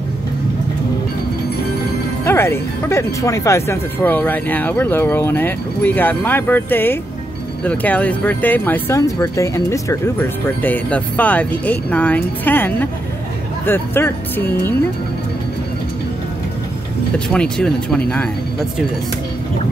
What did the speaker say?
Alrighty, we're betting 25 cents a twirl right now. We're low rolling it. We got my birthday, little Callie's birthday, my son's birthday, and Mr. Uber's birthday. The 5, the 8, 9, 10, the 13, the 22, and the 29. Let's do this.